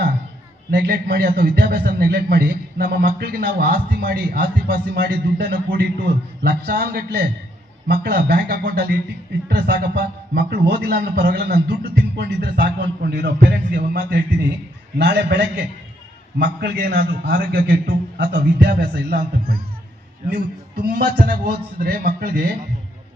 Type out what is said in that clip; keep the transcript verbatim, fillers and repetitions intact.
Neglect ಮಾಡಿ ಅಥವಾ ವಿದ್ಯಾಭ್ಯಾಸ ನೆಗ್ಲೆಕ್ಟ್ ಮಾಡಿ ನಮ್ಮ ಮಕ್ಕಳಿಗೆ ನಾವು ಆಸ್ತಿ ಮಾಡಿ, ಆಸ್ತಿ ಪಾಸ್ತಿ ಮಾಡಿ, ದುಡ್ಡನ್ನು ಕೂಡಿಟ್ಟು ಲಕ್ಷಾನ್ಗಟ್ಲೆ ಮಕ್ಕಳ ಬ್ಯಾಂಕ್ ಅಕೌಂಟ್ ಅಲ್ಲಿ ಇಟ್ಟು ಇಟ್ಟರೆ ಸಾಕಪ್ಪ, ಮಕ್ಕಳು ಓದಿಲ್ಲ ಅಂದ್ರೆ ಪರವಾಗಿಲ್ಲ, ನಾನು ದುಡ್ಡು ತಿನ್ಕೊಂಡಿದ್ರೆ ಸಾಕು ಅಂದ್ಕೊಂಡಿರೋ ಪೇರೆಂಟ್ಸ್ಗೆ ಒಂದು ಮಾತು ಹೇಳ್ತೀನಿ. ನಾಳೆ ಬೆಳಗ್ಗೆ ಮಕ್ಕಳಿಗೆ ಏನಾದ್ರು ಆರೋಗ್ಯ ಕೆಟ್ಟು ಅಥವಾ ವಿದ್ಯಾಭ್ಯಾಸ ಇಲ್ಲ ಅಂತ ಅನ್ಕೊಳ್ಳಿ, ನೀವು ತುಂಬಾ ಚೆನ್ನಾಗಿ ಓದಿಸಿದ್ರೆ ಮಕ್ಕಳಿಗೆ.